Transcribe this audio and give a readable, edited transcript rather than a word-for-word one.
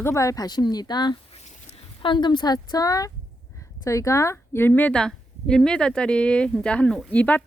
아그발 밭입니다. 황금사철 저희가 1m, 1m짜리 이제 한 2밭.